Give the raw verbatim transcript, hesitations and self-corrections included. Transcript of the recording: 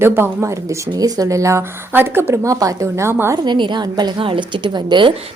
பாவமாக இருந்துச்சுன்னே சொல்லலாம். அதுக்கப்புறமா பார்த்தோன்னா மாறனை நேராக அன்பழகா அழைச்சிட்டு வந்து.